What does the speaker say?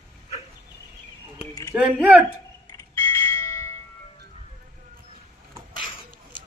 Salute.